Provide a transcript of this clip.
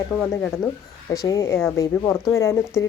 വന്ന് കിടന്നു. പക്ഷേ ബേബി പുറത്ത് വരാൻ ഒത്തിരി.